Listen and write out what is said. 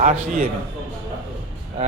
80 mm।